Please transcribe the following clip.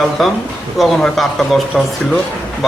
চালতাম তখন হয়তো 8টা 10টা ছিল।